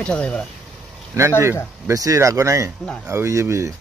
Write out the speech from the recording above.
ମିଠା ଦହିବରା। ନା, ଠିକ, ବେଶୀ ରାଗ ନାହିଁ। ନା। ଆଉ ଇଏ ବି।